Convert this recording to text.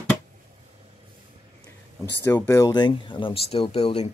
I'm still building, and I'm still building